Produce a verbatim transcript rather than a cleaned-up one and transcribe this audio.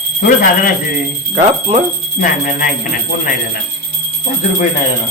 थोडं साधन असेल. काप मग. नाही नाही नाही घेणार कोण, नाही देणार, पाच रुपये नाही देणार.